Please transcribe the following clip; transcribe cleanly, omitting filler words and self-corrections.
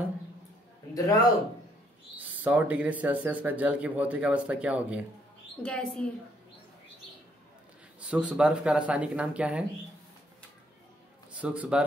द्रव। 100 degree Celsius पर जल की भौतिक अवस्था क्या होगी? गैसीय। सूक्ष्म बर्फ का रासायनिक नाम क्या है? सूक्ष्म बर्फ।